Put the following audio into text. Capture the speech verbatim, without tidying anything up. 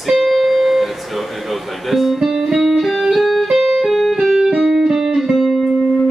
C. And it's go, it goes like this.